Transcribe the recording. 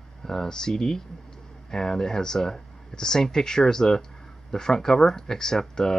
CD, and it has it's the same picture as the front cover, except